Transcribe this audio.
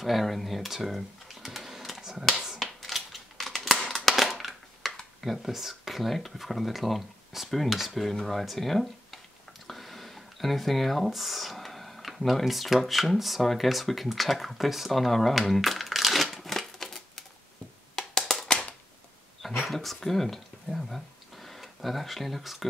Air in here too. So let's get this clicked. We've got a little spoony spoon right here. Anything else? No instructions, so I guess we can tackle this on our own. And it looks good. Yeah, that actually looks good.